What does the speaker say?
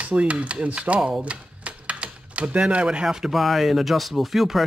Sleeve installed, but then I would have to buy an adjustable fuel pressure.